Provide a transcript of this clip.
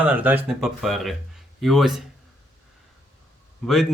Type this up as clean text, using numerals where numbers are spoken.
Наждачні папери. І ось видно.